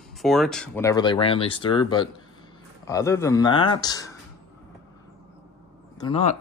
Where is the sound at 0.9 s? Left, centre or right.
Centre.